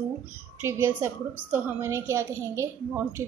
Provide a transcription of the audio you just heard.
Trivial सब groups, तो हम इन्हें क्या कहेंगे? नॉन।